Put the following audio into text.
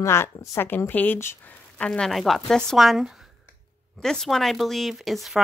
That second page. And then I got this one. This one, I believe, is from